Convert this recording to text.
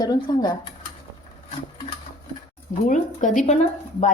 करून सांगा. गूळ कधी पण.